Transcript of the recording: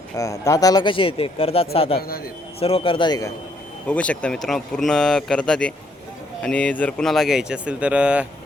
हा, दाताला कसे येते? करदात, साधात? सर्व करदात आहे का? बघू शकता मित्रांनो, पूर्ण करदात आहे. आणि जर कुणाला घ्यायचे असेल तर.